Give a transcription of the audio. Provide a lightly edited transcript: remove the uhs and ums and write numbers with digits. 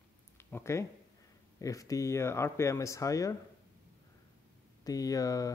Okay, if the RPM is higher, the